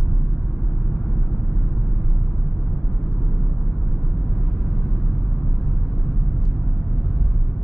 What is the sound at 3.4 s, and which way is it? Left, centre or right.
Vehicle, centre.